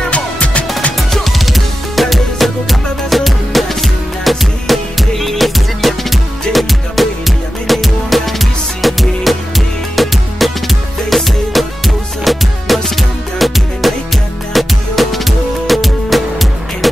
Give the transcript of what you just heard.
They say what goes up must come down, and I cannot.